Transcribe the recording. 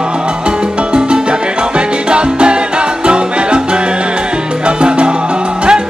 Ya que no me quitas penas, no me las vengas a dar.